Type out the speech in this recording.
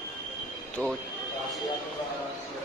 तो।